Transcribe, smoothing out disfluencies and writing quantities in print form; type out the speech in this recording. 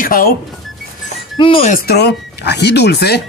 Nuestro ají dulce.